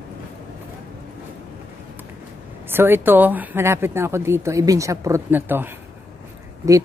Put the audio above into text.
So ito, malapit na ako dito. Ibn Shaprut na to. Dito.